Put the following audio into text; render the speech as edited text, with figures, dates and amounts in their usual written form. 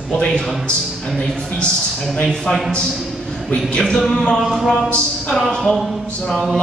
Well, they hunt and they feast and they fight. We give them our crops and our homes and our